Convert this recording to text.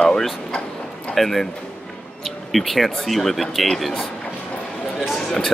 Hours, and then you can't see where the gate is.